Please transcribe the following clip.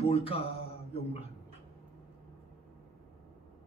뭘까 연구를 하는 거죠.